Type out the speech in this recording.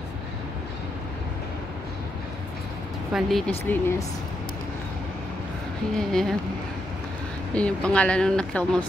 Panlinis-linis. Ayan. Yan yung pangalan ng Nakheel Mall.